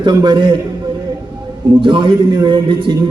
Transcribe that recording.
വരെ മുജാഹിദിന് വേണ്ടി.